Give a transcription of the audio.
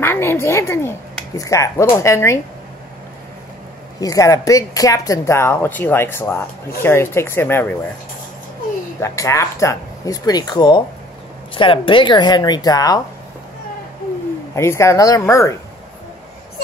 My name's Anthony. He's got little Henry. He's got a big Captain doll, which he likes a lot. He takes him everywhere. The Captain. He's pretty cool. He's got a bigger Henry doll. And he's got another Murray.